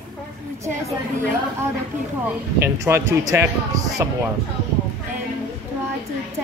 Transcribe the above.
To chase the other people. And try to tag someone. And try to.